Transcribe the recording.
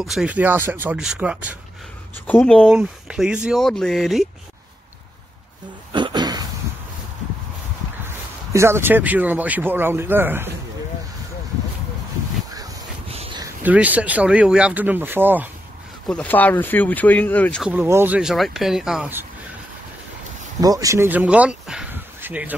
See if they are sets or just scrapped. So come on, please the old lady. Is that the tape she was on about she put around it there? There is sets down here, we have done them before, but they're far and few between. It's a couple of walls and it's a right pain in the arse. But she needs them gone. She needs them.